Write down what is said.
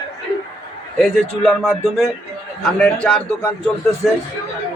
এই যে চুলার মাধ্যমে আপনার চার দোকান চলতেছে।